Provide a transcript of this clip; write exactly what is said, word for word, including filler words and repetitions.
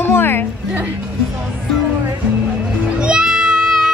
More. Yeah!